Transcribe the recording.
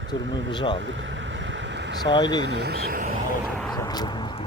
Tırmığımızı aldık. Sahile iniyoruz. Hava çok güzel gördüğünüz gibi.